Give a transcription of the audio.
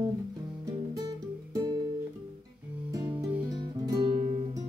(no speech)